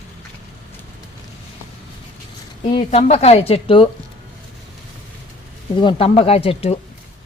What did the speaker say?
ఈ తంబకాయ చెట్టు, ఇదిగో తంబకాయ చెట్టు.